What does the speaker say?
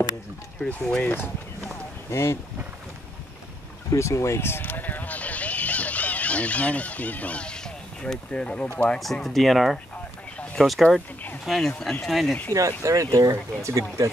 What is it? Producing waves. It producing wakes. It's not a speedboat. Right there, that little black thing. Is it the DNR? Coast Guard? I'm trying to. You know, that right there. It's a good. That's.